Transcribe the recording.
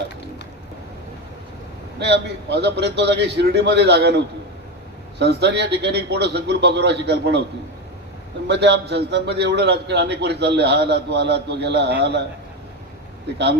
नाही, आम्ही माझा प्रयत्न होता की शिर्डीमध्ये जागा नव्हती, संस्थान या ठिकाणी एक मोठं संकुल बघावं अशी कल्पना होती. पण मध्ये संस्थांमध्ये एवढं राजकारण अनेक वर्ष चाललंय, हा आला तो आला तो गेला हा आला, ते काम.